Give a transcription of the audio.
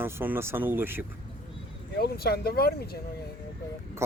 Sonra sana ulaşıp. Ya oğlum sen de vermeyeceksin o yani o kadar.